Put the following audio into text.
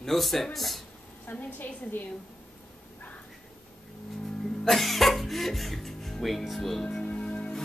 No sense. Something chases you. Run. Wayne's World.